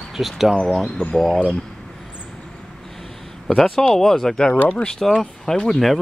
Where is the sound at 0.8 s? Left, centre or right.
Centre.